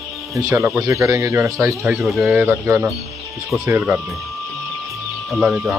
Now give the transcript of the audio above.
इंशाल्लाह कोशिश करेंगे जो है ना 27-28 रोज़े तक जो है ना इसको सेल कर दें, अल्लाह ने चाहा।